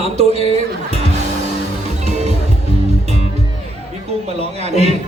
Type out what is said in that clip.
ามตัวเอง พี่กุ้งมาร้องงานนี้